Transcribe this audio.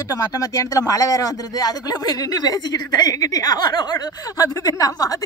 மற்ற மத்தியானத்துல மழை வேற வந்துருது. அதுக்குள்ள போய் நின்று பேசிக்கிட்டு இருந்தா எங்கிட்ட வியாபாரம் ஓடும். அது நான் பார்த்து.